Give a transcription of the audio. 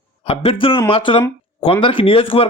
అభ్యర్థులను మార్చడం, కొందరికి నియోజకవర్గ.